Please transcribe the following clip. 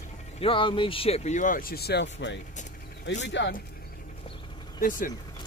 You don't owe me shit, but you owe it to yourself, mate. Are we done? Listen.